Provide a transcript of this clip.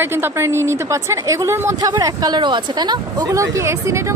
কিন্তু আপনারা নিয়ে নিতে পারছেন। এগুলোর মধ্যে আবার এক কালারও আছে, তাই না? ওগুলো কি এসিনেটের?